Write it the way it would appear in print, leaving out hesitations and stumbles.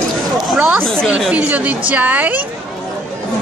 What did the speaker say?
Ross, il figlio di Jay.